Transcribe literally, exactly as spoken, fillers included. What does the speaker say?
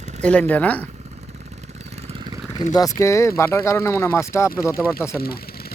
এই লাইনটা না, কিন্তু আজকে বাটার কারণে মনে হয় মাছটা আপনি ধরতে পারতেছেন না।